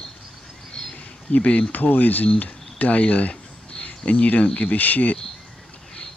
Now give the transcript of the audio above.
You're being poisoned daily and you don't give a shit.